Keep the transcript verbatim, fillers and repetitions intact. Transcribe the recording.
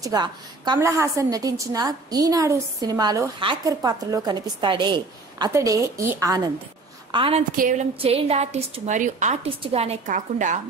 గా కమల్ హాసన్ నటించిన ఈనాడు సినిమాలో హ్యాకర్ పాత్రలో కనిపిస్తాడే, అతడే ఈ ఆనంద్. ఆనంద్ కేవలం చైల్డ్ ఆర్టిస్ట్ మరియు ఆర్టిస్ట్ గానే కాకుండా.